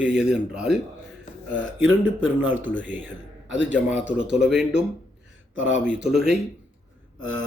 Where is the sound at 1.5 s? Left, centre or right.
Right.